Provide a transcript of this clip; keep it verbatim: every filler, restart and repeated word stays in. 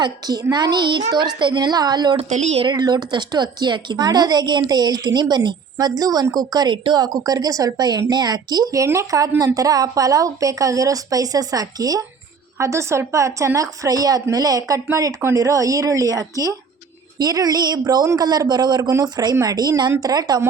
ಅಕ್ಕಿ ನಾನು ಈಗ ತೋರಿಸ್ತಾ ಇದ್ದೀನಲ್ಲ, ಆ ಲೋಟದಲ್ಲಿ ಎರಡು ಲೋಟದಷ್ಟು ಅಕ್ಕಿ ಹಾಕಿ ಮಾಡೋದು ಹೇಗೆ ಅಂತ ಹೇಳ್ತೀನಿ ಬನ್ನಿ. ಮೊದಲು ಒಂದು ಕುಕ್ಕರ್ ಇಟ್ಟು ಆ ಕುಕ್ಕರ್ಗೆ ಸ್ವಲ್ಪ ಎಣ್ಣೆ ಹಾಕಿ, ಎಣ್ಣೆ ಕಾದ ನಂತರ ಪಲಾವ್ಗೆ ಬೇಕಾಗಿರೋ ಸ್ಪೈಸಸ್ ಹಾಕಿ, ಅದು ಸ್ವಲ್ಪ ಚೆನ್ನಾಗಿ ಫ್ರೈ ಆದಮೇಲೆ ಕಟ್ ಮಾಡಿ ಇಟ್ಕೊಂಡಿರೋ ಈರುಳ್ಳಿ ಹಾಕಿ, ಈರುಳ್ಳಿ ಬ್ರೌನ್ ಕಲರ್ ಬರೋವರೆಗೂ ಫ್ರೈ ಮಾಡಿ, ನಂತರ ಟೊಮೊಟೊ.